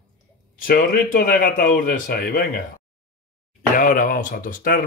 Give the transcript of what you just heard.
Chorrito de gataurdes ahí, venga. Y ahora vamos a tostar.